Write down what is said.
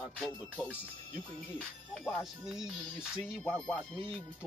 Crow the closest you can get. Don't watch me, you see, why watch me? We